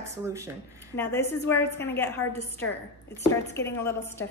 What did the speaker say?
Solution. Now this is where it's gonna get hard to stir. It starts getting a little stiff.